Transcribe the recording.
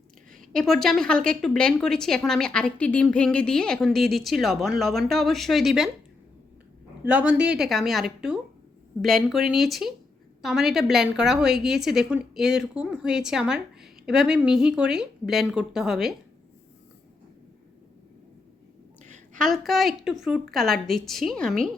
এরপর যে আমি হালকা একটু ব্লেন্ড করেছি, এখন আমি আরেকটি ডিম ভেঙে দিয়ে এখন দিয়ে দিচ্ছি লবণ। লবণটা অবশ্যই দিবেন। লবণ দিয়ে এটাকে আমি আরেকটু ব্লেন্ড করে নিয়েছি। তো আমার এটা ব্লেন্ড করা হয়ে গিয়েছে। দেখুন এরকম হয়েছে আমার। এভাবে মিহি করে ব্লেন্ড করতে হবে। হালকা একটু ফ্রুট কালার দিচ্ছি আমি।